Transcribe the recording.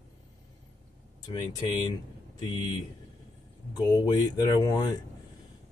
To maintain the goal weight that I want.